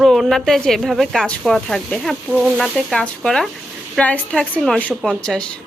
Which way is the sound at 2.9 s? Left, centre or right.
Centre.